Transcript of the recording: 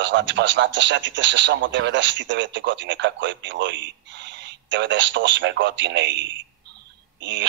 Znate, pa znate, setite se samo 99. godine kako je bilo i 98. godine i